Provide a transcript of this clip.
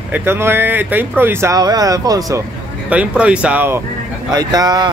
Esto no es, esto es improvisado, ¿verdad, Alfonso? Esto es improvisado. Ahí está.